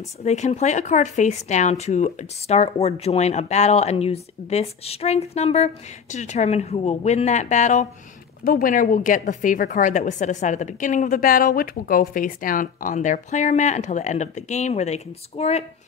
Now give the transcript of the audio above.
They can play a card face down to start or join a battle and use this strength number to determine who will win that battle. The winner will get the favor card that was set aside at the beginning of the battle, which will go face down on their player mat until the end of the game where they can score it.